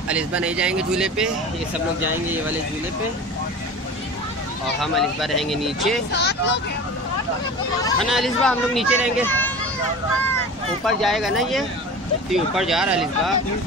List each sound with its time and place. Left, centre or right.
0.1 s speech: centre
4.9 s speech: centre
6.1 s speech: left
7.8 s speech: centre
10.9 s speech: centre